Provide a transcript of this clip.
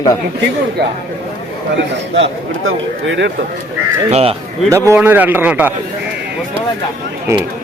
അതാ ഇതാ പോണ രണ്ടെണ്ണം കേട്ടാ.